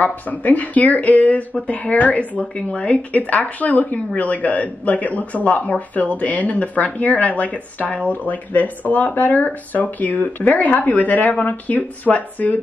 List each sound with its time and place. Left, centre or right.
0.0 s speech: left